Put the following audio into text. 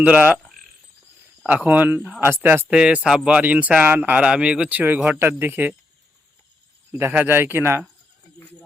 বন্ধুরা, এখন আস্তে আস্তে সাব্বার ইনসান আর আমি এগোচ্ছি ওই ঘরটার দিকে, দেখা যায় কি না।